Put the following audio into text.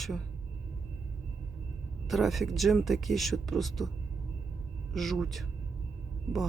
Що traffic jam такий, що просто жуть.